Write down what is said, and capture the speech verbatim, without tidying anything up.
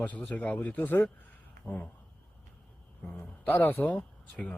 하셔서 제가 아버지 뜻을 어, 어, 따라서 제가.